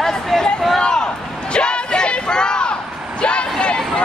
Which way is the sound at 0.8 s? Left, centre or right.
Left.